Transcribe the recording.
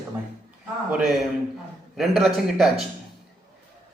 ஒரு 2.5 லட்சம் கிட்ட ஆச்சு.